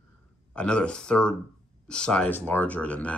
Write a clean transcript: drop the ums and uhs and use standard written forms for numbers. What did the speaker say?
Another third size larger than that.